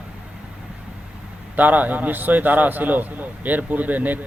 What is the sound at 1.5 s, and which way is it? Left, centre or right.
A man's voice, right.